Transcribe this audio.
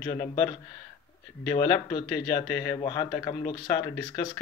जो number developed होते जाते हैं, वहाँ तक हम लोग सारा डिस्कस।